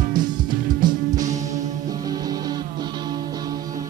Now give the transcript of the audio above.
(no speech)